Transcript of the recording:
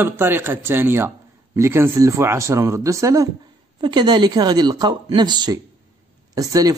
بالطريقة الثانية ملي كنسلفو 10 ونردو السلف، فكذلك غادي نلقاو نفس الشيء. السالف.